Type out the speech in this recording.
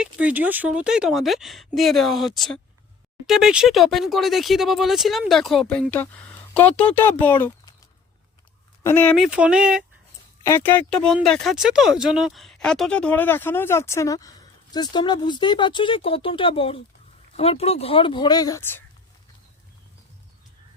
Video শুরুতেই তোমাদের দিয়ে দেওয়া হচ্ছে। একটা বেডশিট ওপেন করে দেখিয়ে দেবো বলেছিলাম, দেখো ওপেনটা কতটা বড়। মানে আমি ফোনে একা একটা বোন দেখাচ্ছে তো, ওই জন্য এতটা ধরে দেখানো যাচ্ছে না। জাস্ট তোমরা বুঝতেই পারছো যে কতটা বড়, আমার পুরো ঘর ভরে গেছে।